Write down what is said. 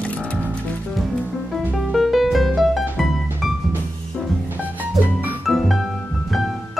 (no speech)